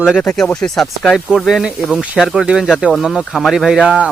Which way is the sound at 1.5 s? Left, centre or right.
Centre.